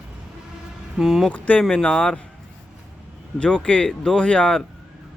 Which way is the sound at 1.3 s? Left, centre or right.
Left.